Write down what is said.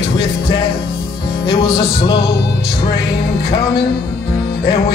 With death, it was a slow train coming, and we.